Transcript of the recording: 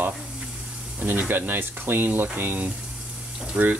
Off. And then you've got nice clean looking roots.